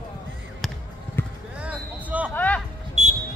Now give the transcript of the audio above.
없어.